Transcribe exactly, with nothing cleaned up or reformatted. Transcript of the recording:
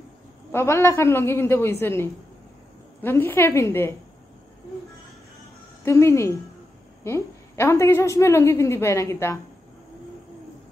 বাবার লাখান লঙ্গি পিনতে বইছ নি? লঙ্গি খেয়ে পিন্দে তুমি নি? হ্যাঁ, এখন থেকে সবসময় লঙ্গি পিন্দি পায় না কিতা?